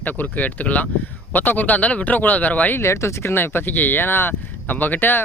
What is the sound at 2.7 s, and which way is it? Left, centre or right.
Speech, left.